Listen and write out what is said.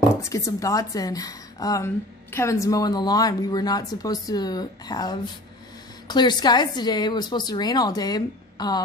Let's get some thoughts in. Kevin's mowing the lawn. We were not supposed to have clear skies today. It was supposed to rain all day.